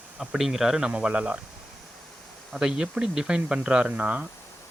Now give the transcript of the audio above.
அப்படிங்கிறாரு நம்ம வள்ளலார். அதை எப்படி டிஃபைன் பண்ணுறாருன்னா,